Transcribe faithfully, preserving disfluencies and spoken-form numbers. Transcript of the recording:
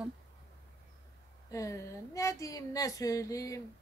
Ee, ne diyeyim ne söyleyeyim.